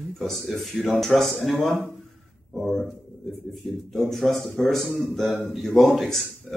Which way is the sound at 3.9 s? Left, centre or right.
Centre.